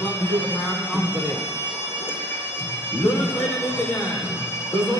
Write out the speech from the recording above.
លឹបនាយកដ្ឋានអង្គរៈលើស្រីនាងកញ្ញាក្រសួង។